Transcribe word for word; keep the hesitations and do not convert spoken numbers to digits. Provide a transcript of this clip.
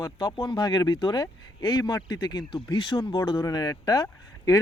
তপন ভাগের ভিতরে এই মাঠটিতে কিন্তু ভীষণ বড় ধরনের একটা।